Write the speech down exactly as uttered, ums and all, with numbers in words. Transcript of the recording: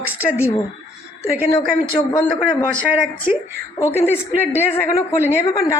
বক্সটা দিব। তো এখানে ওকে আমি চোখ বন্ধ করে বসায় রাখছি। ও কিন্তু স্কুলের ড্রেস এখনও খোলেনি। এ ব্যাপার।